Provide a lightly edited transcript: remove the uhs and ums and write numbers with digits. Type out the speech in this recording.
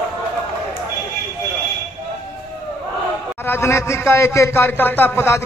राजनीति का एक एक कार्यकर्ता पदाधिकारी।